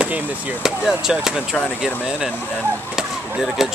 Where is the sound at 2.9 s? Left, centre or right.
Centre.